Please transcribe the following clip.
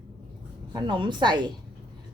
ขนมใส่